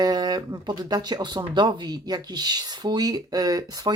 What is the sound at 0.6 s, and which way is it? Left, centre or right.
Speech, right.